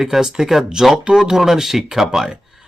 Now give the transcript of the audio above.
কাছ থেকে যত ধরনের শিক্ষা পায়।